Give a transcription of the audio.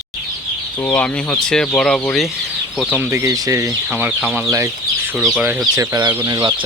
তো আমি হচ্ছে বরাবরই প্রথম দিকেই সেই আমার খামার লাইফ শুরু করাই হচ্ছে প্যারাগনের বাচ্চা।